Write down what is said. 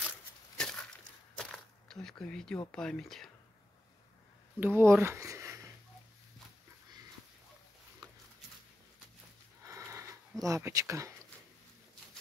Только видеопамять. Двор. Лавочка.